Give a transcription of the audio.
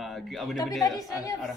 Benda-benda Tapi tadi sebenarnya. Arah.